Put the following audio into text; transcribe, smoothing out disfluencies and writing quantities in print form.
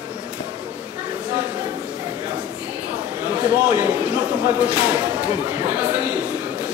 C'est bon, il y a toujours ton bras gauche.